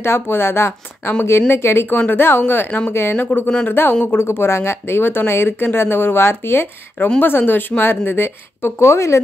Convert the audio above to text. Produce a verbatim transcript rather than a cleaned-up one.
போதாதா, நமக்கு என்ன கிடைக்கும்ன்றது அவங்க நமக்கு என்ன கொடுக்கணுன்றதை அவங்க கொடுக்க போகிறாங்க. தெய்வத்துணை இருக்குன்ற அந்த ஒரு வார்த்தையே ரொம்ப சந்தோஷமாக இருந்தது. இப்போ கோவிலேருந்து.